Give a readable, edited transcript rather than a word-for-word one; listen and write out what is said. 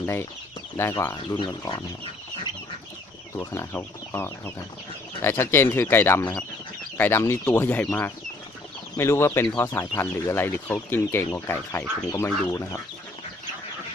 ได้กว่ารุ่นก่อนๆนะครับ ตัวขนาดเขาก็เท่ากัน แต่ชัดเจนคือไก่ดำนะครับ ไก่ดำนี่ตัวใหญ่มาก ไม่รู้ว่าเป็นเพราะสายพันธุ์หรืออะไรหรือเขากินเก่งกว่าไก่ไข่ผมก็ไม่รู้นะครับ